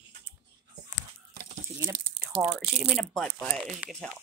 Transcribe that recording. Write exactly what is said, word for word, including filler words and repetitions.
She didn't mean a heart. She didn't mean a butt butt, as you can tell.